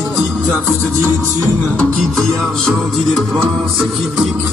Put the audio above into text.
Dit taf te dit les thunes, qui dit argent dit dépenses, qui dit.